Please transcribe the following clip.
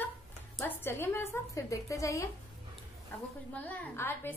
बस चलिए मेरे साथ, फिर देखते जाइए। आपको कुछ बोलना है? आज।